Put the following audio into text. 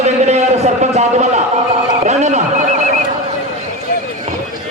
వెంకటయ్య గారు సర్పంచ్ ఆకుమల్ల రండన్న.